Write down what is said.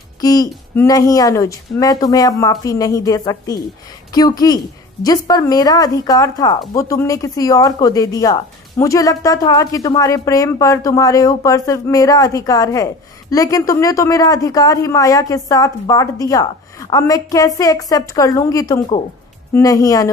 कि नहीं अनुज, मैं तुम्हें अब माफ़ी नहीं दे सकती, क्योंकि जिस पर मेरा अधिकार था वो तुमने किसी और को दे दिया। मुझे लगता था कि तुम्हारे प्रेम पर, तुम्हारे ऊपर सिर्फ मेरा अधिकार है, लेकिन तुमने तो मेरा अधिकार ही माया के साथ बांट दिया। अब मैं कैसे एक्सेप्ट कर लूंगी तुमको? नहीं अनुज।